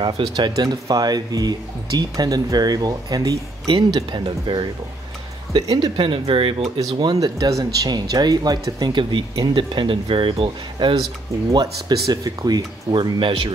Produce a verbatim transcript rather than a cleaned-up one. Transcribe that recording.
Is to identify the dependent variable and the independent variable. The independent variable is one that doesn't change. I like to think of the independent variable as what specifically we're measuring.